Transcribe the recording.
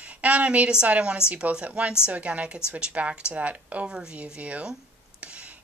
And I may decide I want to see both at once, so again, I could switch back to that overview view.